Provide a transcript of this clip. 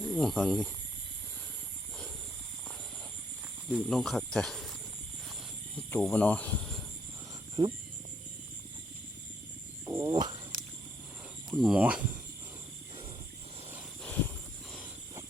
โอ้ ทางนี้ ดึงลงคักแท้ โตบ่เนาะ ฮึบ โอ้ คุณหมอ